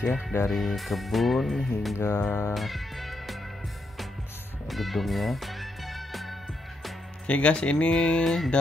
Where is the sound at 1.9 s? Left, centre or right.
Left.